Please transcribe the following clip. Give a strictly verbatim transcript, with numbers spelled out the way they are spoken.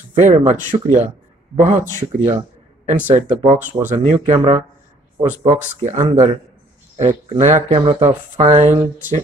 Very much. शुक्रिया, बहुत शुक्रिया। Inside the box was a new camera. उस बॉक्स के अंदर एक नया कैमरा था। Find.